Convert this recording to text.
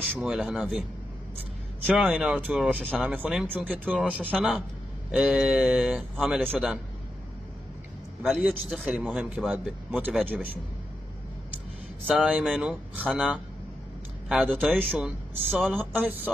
شموئل هنوی. چرا اینا رو تو روش هاشانا می‌خونیم؟ چون که تو روش هاشانا حامله شدن. ولی یه چیز خیلی مهم که باید متوجه بشیم، سارا ایمنو، خنا، هر دوتایشون سالهای.